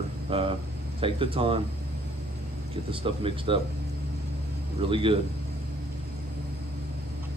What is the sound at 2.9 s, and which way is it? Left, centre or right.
Speech, centre.